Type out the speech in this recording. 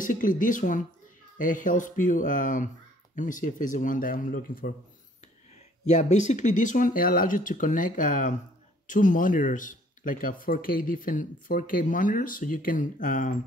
Basically, this one, it helps you. Let me see if it's the one that I'm looking for. Yeah, basically this one, it allows you to connect two monitors, like a 4K, different 4K monitors, so you can